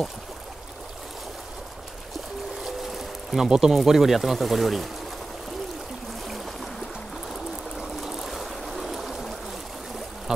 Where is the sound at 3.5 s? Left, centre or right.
Centre.